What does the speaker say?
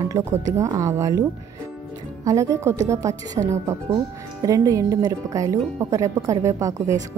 దాంట్లో కొద్దిగా ఆవాలు, అలాగే కొద్దిగా పచ్చిశనగపప్పు, 2 ఎండు మిరపకాయలు, ఒక రెబ్బ కరివేపాకు వేసుకొని.